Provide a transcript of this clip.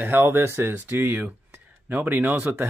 The hell this is, do you? Nobody knows what the